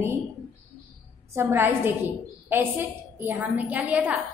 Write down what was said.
Summarise देखिए, asset, ये हमने क्या लिया था?